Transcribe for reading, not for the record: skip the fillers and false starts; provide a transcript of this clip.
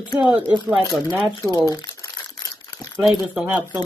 Tell it's like a natural flavor. It's don't have so